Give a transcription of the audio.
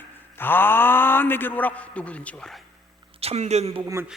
다 내게로 오라. 누구든지 와라. 참된 복음은.